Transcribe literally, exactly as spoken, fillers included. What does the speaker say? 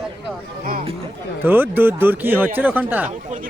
দূর দূর দূর, কি হচ্ছে রে ওখানটা?